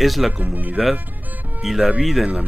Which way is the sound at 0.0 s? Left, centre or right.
Centre.